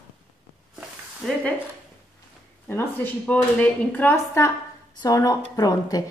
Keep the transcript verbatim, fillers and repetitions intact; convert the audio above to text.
Vedete? Le nostre cipolle in crosta sono pronte.